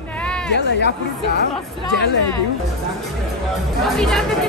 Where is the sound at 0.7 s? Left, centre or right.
Left.